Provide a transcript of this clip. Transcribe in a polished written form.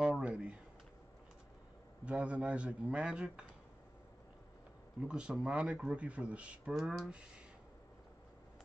Already. Jonathan Isaac Magic. Lucas Samanic, rookie for the Spurs.